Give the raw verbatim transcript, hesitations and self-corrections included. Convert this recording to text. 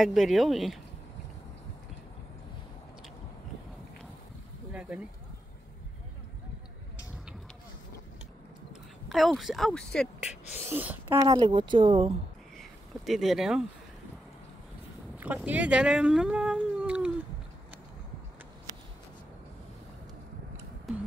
BlackBerry हौ यी। BlackBerry. औ औ सेट, काँडाले घोच्यो। कति धेरै हौ, कति धेरै।